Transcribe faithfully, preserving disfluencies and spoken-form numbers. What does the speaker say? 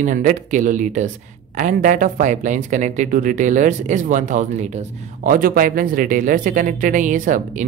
Hundred kiloliters and that of pipelines connected to retailers is one thousand liters. और जो pipelines retailer से connected है ये सब।